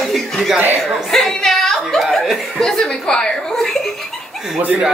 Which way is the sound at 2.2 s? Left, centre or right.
Centre.